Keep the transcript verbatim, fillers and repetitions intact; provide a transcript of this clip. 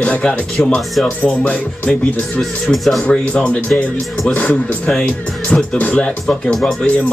I gotta kill myself one way. Maybe the Swiss sweets I breathe on the daily will soothe the pain. Put the black fucking rubber in my.